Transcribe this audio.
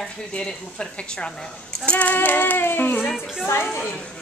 Who did it, and we'll put a picture on there. Yay! That's exciting.